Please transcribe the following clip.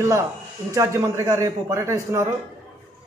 జిల్లా ఇన్ఛార్జి మంత్రిగా రేపు పర్యటిస్తున్నారు.